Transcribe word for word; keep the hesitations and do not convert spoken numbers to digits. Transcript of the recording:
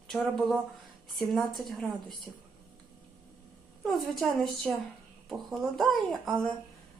Вчора було сімнадцять градусів. Ну, звичайно, ще похолодає, але.